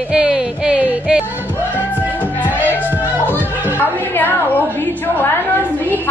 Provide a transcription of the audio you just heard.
A, A, A. Coming out will be Joanna.